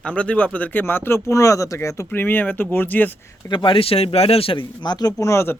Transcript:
আমরা দিব আপনাদেরকে মাত্র 15,000 টাকা। এত প্রিমিয়াম, এত গর্জিয়াস একটা পাড়ির শাড়ি, ব্রাইডাল শাড়ি, মাত্র 15,000।